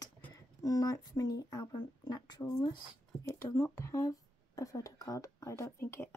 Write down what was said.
Ninth mini album, Naturalness. It does not have a photo card. I don't think it.